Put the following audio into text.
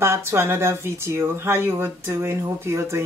Back to another video. How you are doing? Hope you're doing